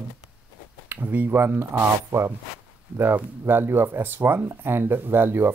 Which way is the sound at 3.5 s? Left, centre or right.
Right.